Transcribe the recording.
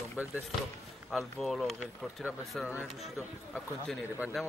Un bel destro al volo che il portiere avversario non è riuscito a contenere. Parliamo